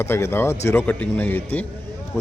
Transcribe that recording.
ಆಗಿದಾವ, ಜೀರೋ ಕಟ್ಟಿಂಗ್ನಾಗ ಐತಿ.